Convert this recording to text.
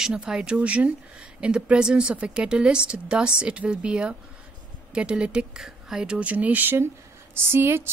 Of hydrogen in the presence of a catalyst, thus it will be a catalytic hydrogenation. CH.